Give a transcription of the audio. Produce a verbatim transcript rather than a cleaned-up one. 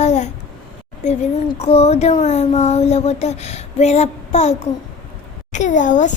இது வெறும் கோதுமை மாவில் போட்டால் வெறப்பாக இருக்கும். ரவை.